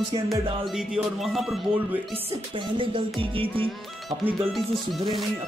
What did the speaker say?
के अंदर डाल दी थी और वहां पर बोल्ड हुए। इससे पहले गलती की थी, अपनी गलती से सुधरे नहीं।